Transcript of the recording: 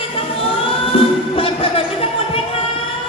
ไปไปไป สมุนเพคะ